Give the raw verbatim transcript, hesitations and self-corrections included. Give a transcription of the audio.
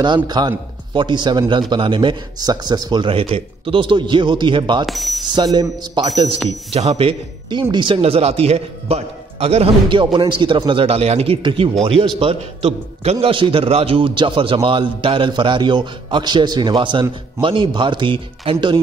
अदनान खान सैंतालीस रन बनाने में सक्सेसफुल रहे थे। तो दोस्तों ये होती है बात सलेम स्पार्टन्स की, जहां पे टीम डिसेंट नजर आती है, बट अगर हम इनके ओपोनेंट्स की तरफ नजर डालें यानी कि ट्रिकी वॉरियर्स पर, तो गंगा श्रीधर राजू, जाफर जमाल, डैरल फरारियो, अक्षय श्रीनिवासन, मनी भारती, एंटोनी।